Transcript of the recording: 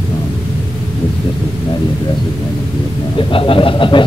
Which just as Maddie addresses when they do it now.